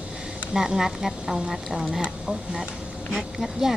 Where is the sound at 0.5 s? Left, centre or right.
Centre.